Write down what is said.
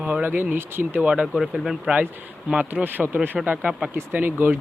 ভালো লাগে নিশ্চিন্তে অর্ডার করে ফেলবেন। প্রাইস মাত্র 1700 টাকা। পাকিস্তানি।